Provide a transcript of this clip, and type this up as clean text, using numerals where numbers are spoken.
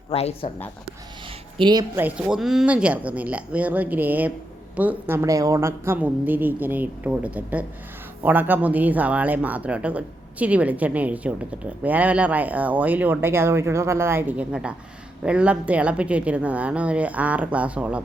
Rice ഉണ്ടാക്കാം. Grape rice ഒന്നും ചേർക്കുന്നില്ല. വെറും ഗ്രേപ്പ്, നമ്മുടെ ഉണക്ക മുന്തിരി ഇങ്ങനെ ഇട്ട് കൊടുത്തിട്ട്, ഉണക്ക മുന്തിരി സവാളയും മാത്രമായിട്ട് ഇച്ചിരി വെളിച്ചെണ്ണ ഒഴിച്ച് കൊടുത്തിട്ട്, വേറെ വല്ല ഓയിലും ഉണ്ടെങ്കിൽ അത് ഒഴിച്ച് കൊടുത്താൽ നല്ലതായിരിക്കും കേട്ടോ. വെള്ളം തിളപ്പിച്ച് വെച്ചിരുന്നതാണ് ഒരു 6 ഗ്ലാസ്സോളം.